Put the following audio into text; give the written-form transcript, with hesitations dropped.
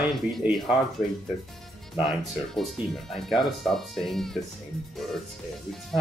And beat a hard rated 9 Circles demon. I gotta stop saying the same words every time.